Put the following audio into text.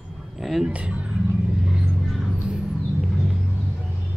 And